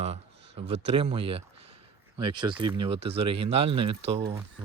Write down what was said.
Витримує. Ну, якщо зрівнювати з оригінальною, то.